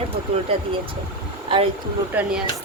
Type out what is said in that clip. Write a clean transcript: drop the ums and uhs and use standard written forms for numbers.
বোতলটা দিয়েছে, আর ওই তুলোটা নিয়ে আসতে।